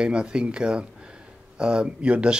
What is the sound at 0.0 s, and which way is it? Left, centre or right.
Speech, centre.